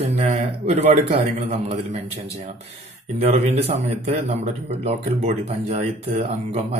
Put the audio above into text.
പിന്നെ ഒരുപാട് കാര്യങ്ങൾ നമ്മളതിൽ മെൻഷൻ ചെയ്യണം. ഇന്റർവ്യൂവിന്റെ സമയത്ത് നമ്മുടെ ഒരു ലോക്കൽ ബോഡി, പഞ്ചായത്ത് അംഗം.